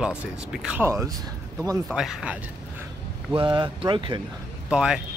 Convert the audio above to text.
Glasses because the ones that I had were broken by